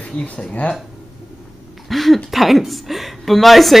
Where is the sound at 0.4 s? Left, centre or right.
Left.